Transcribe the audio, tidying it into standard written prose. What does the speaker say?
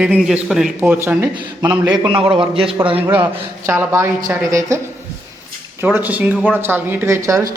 Cleaning చేసుకొని వెళ్ళిపోవచ్చు అండి. మనం లేకున్నా కూడా వర్క్ చేసుకోవడానికి కూడా చాలా బాగా ఇచ్చారు. ఇదైతే చూడొచ్చు, సింక్ కూడా చాలా నీట్గా ఇచ్చారు.